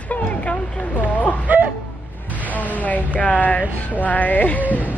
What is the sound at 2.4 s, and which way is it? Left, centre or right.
Speech, left.